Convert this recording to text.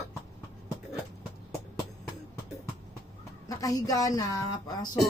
Nakahiga na, so.